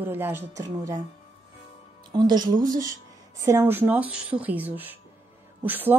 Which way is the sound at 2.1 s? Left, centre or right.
Centre.